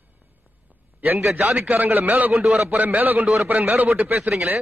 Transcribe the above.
எங்க ஜாதிக்காரங்களை மேல கொண்டு வர போறேன், மேல கொண்டு வர போறேன் மேல போட்டு பேசுறீங்களே.